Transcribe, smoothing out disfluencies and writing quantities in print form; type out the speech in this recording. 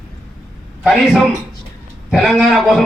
కనీసం తెలంగాణ కోసం.